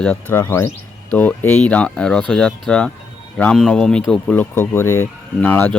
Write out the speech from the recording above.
যাত্রা হয়। তো এই রথযাত্রা রামনবমীকে উপলক্ষ করে নাড়া।